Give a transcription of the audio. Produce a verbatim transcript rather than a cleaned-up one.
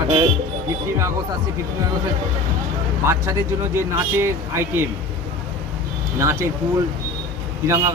Fifteen August আসছে, fifteen আগস্টে বাচ্চাদের জন্য যে নাচের আইটেম, নাচের ফুল, তিরঙ্গা।